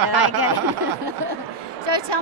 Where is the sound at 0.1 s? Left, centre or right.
Right.